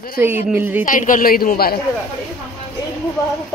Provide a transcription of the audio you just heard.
से ईद मिल रही थी। कर लो ईद मुबारक।